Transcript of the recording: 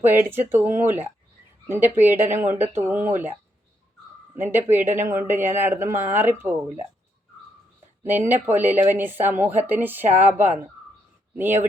പേടിച്ച് തൂങ്ങൂല. നിന്റെ പീഡനം കൊണ്ട് തൂങ്ങൂല. നിന്റെ പീഡനം കൊണ്ട് ഞാൻ അവിടുന്ന് മാറിപ്പോവില്ല. നിന്നെ പോലെയുള്ളവൻ ഈ സമൂഹത്തിന് ശാപാണ്. നീ.